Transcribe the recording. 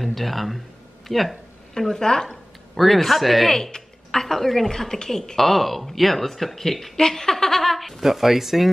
And yeah. And with that, we're going to cut the cake. I thought we were going to cut the cake. Oh, yeah, let's cut the cake. The icing